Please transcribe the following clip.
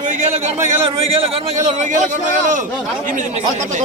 রই গেল, গরমা গেল, রই গেল, গরমা গেল, রই গেল, গরমা গেল।